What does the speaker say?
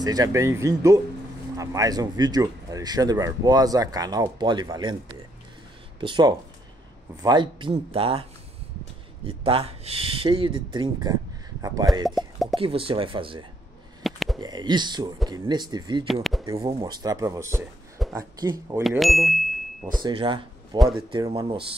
Seja bem-vindo a mais um vídeo. Alexandre Barbosa, canal Polivalente. Pessoal, vai pintar e tá cheio de trinca a parede. O que você vai fazer? E é isso que neste vídeo eu vou mostrar para você. Aqui, olhando, você já pode ter uma noção.